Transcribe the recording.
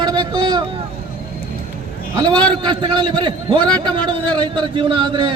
ಮಾಡಬೇಕು. ಹಲವಾರು ಕಷ್ಟಗಳಲ್ಲಿ ಬರೀ ಹೋರಾಟ ಮಾಡುವುದೇ ರೈತರ ಜೀವನ ಆದ್ರೆ.